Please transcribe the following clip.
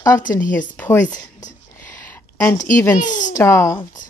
Often he is poisoned and even starved.